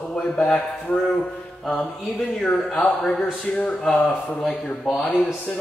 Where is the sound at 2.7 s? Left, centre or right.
Centre.